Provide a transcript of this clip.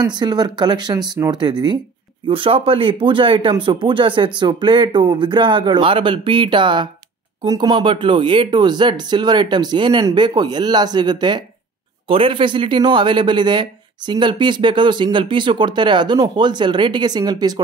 Silver collections ನೋಡ್ತಾ ಇದ್ವಿ. ಇವ್ರ ಶಾಪಲ್ಲಿ ಪೂಜಾ ಐಟಮ್ಸು, ಪೂಜಾ ಸೆಟ್ಸು, ಪ್ಲೇಟು, ವಿಗ್ರಹಗಳು, ಮಾರ್ಬಲ್ ಪೀಠ, ಕುಂಕುಮ ಬಟ್ಲು, A to Z silver items ಏನೇನು ಬೇಕೋ ಎಲ್ಲ ಸಿಗುತ್ತೆ. ಕೊರಿಯರ್ ಫೆಸಿಲಿಟಿನೂ ಅವೈಲೇಬಲ್ ಇದೆ. ಸಿಂಗಲ್ ಪೀಸ್ ಬೇಕಾದರೂ ಸಿಂಗಲ್ ಪೀಸು ಕೊಡ್ತಾರೆ, ಅದನ್ನು ಹೋಲ್ಸೇಲ್ ರೇಟಿಗೆ ಸಿಂಗಲ್ ಪೀಸ್.